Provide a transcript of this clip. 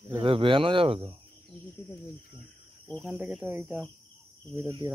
এটা বেরানো যাবে তো? ওই তো বলছি, ওখান থেকে তো এইটা ভিতর দিয়ে।